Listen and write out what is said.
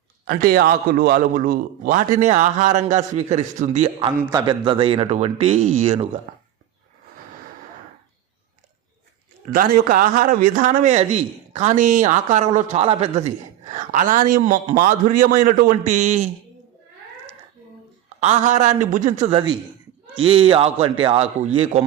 అంటే ఆకులు, అలుములు వాటినే ఆహారంగా స్వీకరిస్తుంది అంత పెద్దదైనటువంటి ఏనుగ. దాని యొక్క ఆహార విధానమే అది. కానీ ఆకారంలో చాలా పెద్దది. అలానే మాధుర్యమైనటువంటి ఆహారాన్ని భుజించదు అది. ఏ ఆకు అంటే ఆకు, ఏ కొమ్మ.